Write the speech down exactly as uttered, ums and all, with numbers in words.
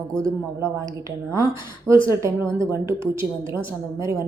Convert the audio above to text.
கோதுமை மாவுலாம் வாங்கிட்டேன்னா ஒரு சில டைமில் வந்து வண்டு பூச்சி வந்துடும். ஸோ அந்த மாதிரி.